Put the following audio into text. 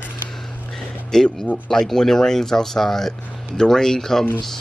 It like when it rains outside, the rain comes.